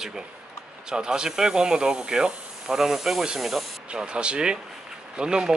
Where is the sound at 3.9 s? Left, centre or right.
Centre.